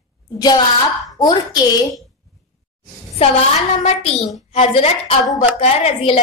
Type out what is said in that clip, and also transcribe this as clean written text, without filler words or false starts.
जवाब उड़ के। सवाल नंबर 3, हजरत अबू बकर रज़ी।